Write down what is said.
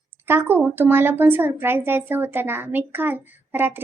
काकू, तुम्हाला पण सरप्राईज द्यायचं होतं ना, मी काल रात्री.